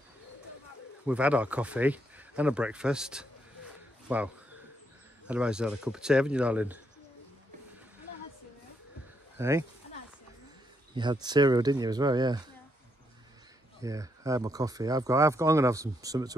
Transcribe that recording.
We've had our coffee and a breakfast. Well, Eloise had a cup of tea, haven't you, darling? Hey? You had cereal, didn't you, as well? Yeah. Yeah, I had my coffee. I'm gonna have something to